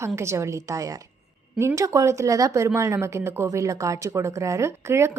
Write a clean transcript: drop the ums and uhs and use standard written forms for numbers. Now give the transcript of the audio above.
பங்கஜவல்லி தாயார். நின்ற கோலத்துல தான் பெருமாள் நமக்கு இந்த கோவிலில் காட்சி கொடுக்குறாரு. கிழக்கு